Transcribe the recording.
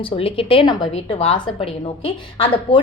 சொல்லிக்கிட்டே நம்ம வீட்டு வாசப்படியை நோக்கி அந்த பொடி.